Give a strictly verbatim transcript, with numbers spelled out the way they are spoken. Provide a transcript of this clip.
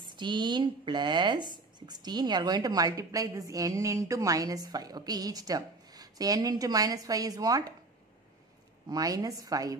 sixteen plus sixteen, you are going to multiply this n into minus five, okay, each term. So n into minus five is what? Minus five.